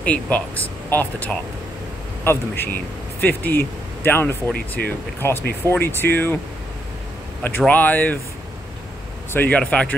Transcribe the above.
$8 off the top of the machine, 50 down to 42. It cost me 42 a drive. So you got to factor